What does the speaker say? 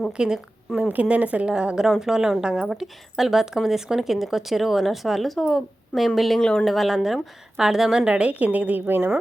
కింద మేము కిందనే గ్రౌండ్ ఫ్లోర్లో ఉంటాం కాబట్టి వాళ్ళు బతుకమ్మ తీసుకొని కిందకి వచ్చారు ఓనర్స్ వాళ్ళు. సో మేము బిల్డింగ్లో ఉండే వాళ్ళందరం ఆడదామని రెడీ అయ్యి కిందికి దిగిపోయినాము.